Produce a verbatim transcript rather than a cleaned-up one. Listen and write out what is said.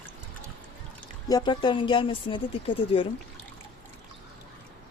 Yapraklarının gelmesine de dikkat ediyorum.